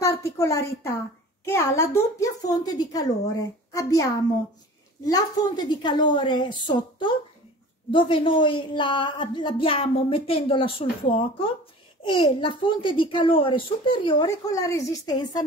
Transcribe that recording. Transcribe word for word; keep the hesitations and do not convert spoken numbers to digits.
Particolarità che ha la doppia fonte di calore. Abbiamo la fonte di calore sotto, dove noi la, l'abbiamo mettendola sul fuoco, e la fonte di calore superiore con la resistenza.